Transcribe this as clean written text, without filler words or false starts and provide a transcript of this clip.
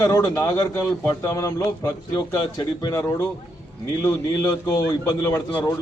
Road Nagar Kurnool పట్టణంలో ప్రతి ఒక్క చెడిపోయిన రోడ్డు, నీళ్లకు ఇబ్బందులు పడుతున్న రోడ్లు.